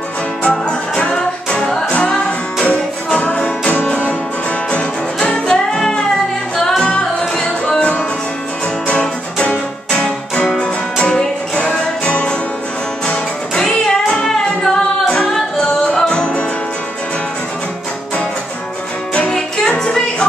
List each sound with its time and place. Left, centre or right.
0.4 s music: centre
5.3 s music: centre
8.8 s music: left
19.3 s music: centre